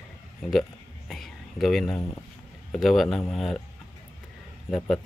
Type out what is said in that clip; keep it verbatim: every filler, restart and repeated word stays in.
Ga- gawin ng paggawa ng mga dapat.